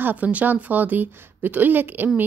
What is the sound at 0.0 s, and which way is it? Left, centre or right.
A woman's voice, right.